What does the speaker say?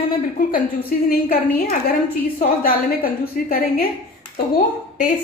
हमें बिल्कुल कंजूसी नहीं करनी है। अगर हम चीज़ सॉस डालने में कंजूसी करेंगे तो वो टेस्ट